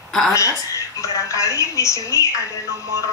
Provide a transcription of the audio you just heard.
Terus? Barangkali Miss Yuni ada nomor.